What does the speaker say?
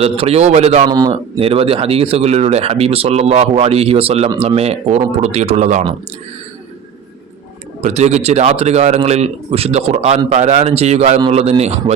എത്രയോ വലുതാണെന്ന് നിരവധി ഹദീസുകളിലൂടെ ഹബീബ് സല്ലല്ലാഹു അലൈഹി വസല്ലം നമ്മെ ഓർമ്മപ്പെടുത്തിയിട്ടുള്ളതാണ്. പ്രത്യേകിച്ച് രാത്രികാലങ്ങളിൽ വിശുദ്ധ ഖുർആൻ പാരായണം ചെയ്യുക എന്നുള്ളതിന്.